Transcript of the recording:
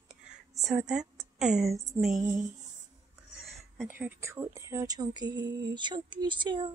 So that is me and her cute little chunky, chunky self.